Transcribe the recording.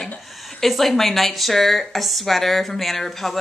It's like my nightshirt, a sweater from Banana Republic.